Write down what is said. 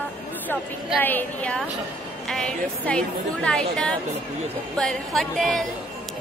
Shopping का area and उस side food items, ऊपर होटल।